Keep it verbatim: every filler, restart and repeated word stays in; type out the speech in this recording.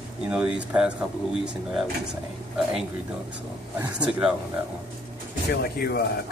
You know, these past couple of weeks, you know, that was just an, an angry dunk, so I just took it out on that one. You feel like you uh,